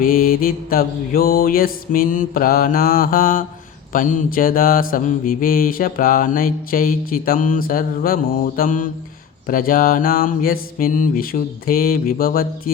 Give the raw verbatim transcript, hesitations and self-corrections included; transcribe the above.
వేదితవ్యో యస్మిన్ ప్రాణాః పంచదా సంవివేశ ప్రాణైశ్చైచితం సర్వమోతం ప్రజానాం యస్మిన్ విశుద్ధే విభవత్య.